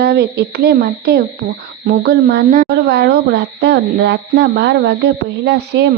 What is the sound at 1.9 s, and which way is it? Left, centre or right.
A woman's voice, right.